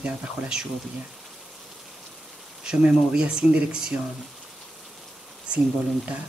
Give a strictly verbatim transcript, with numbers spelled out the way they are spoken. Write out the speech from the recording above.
Bajo la lluvia. Yo me movía sin dirección, sin voluntad.